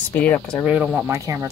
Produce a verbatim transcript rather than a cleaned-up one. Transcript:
Speed it up because I really don't want my camera.